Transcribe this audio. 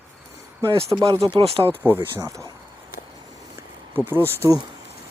No jest to bardzo prosta odpowiedź na to. Po prostu.